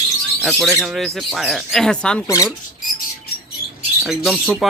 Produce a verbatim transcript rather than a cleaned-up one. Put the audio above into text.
তারপরে এখানে রয়েছে সানকনুর, একদম সুপার।